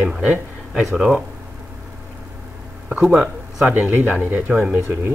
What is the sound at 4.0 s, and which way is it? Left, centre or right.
Speech, right.